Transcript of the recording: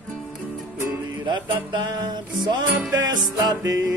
Sobe desce ladeira.